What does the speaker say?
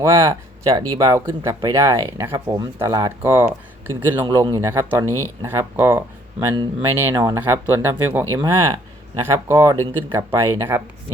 ว่าจะ rebound ขึ้นกลับไปได้นะครับผมตลาดก็ขึ้นขึ้นลงลงอยู่นะครับตอนนี้นะครับก็มันไม่แน่นอนนะครับส่วน time frame ของ M5 นะครับก็ดึงขึ้นกลับไปนะครับ